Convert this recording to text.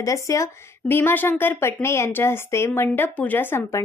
सदस्य भीमाशंकर पटणे यांच्या हस्ते मंडप पूजा संपन्न.